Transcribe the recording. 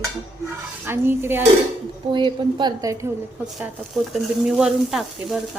आणि इकडे आता पोहे पण परताय ठेवले, फक्त आता कोथिंबीर मी वरून टाकते बरं का.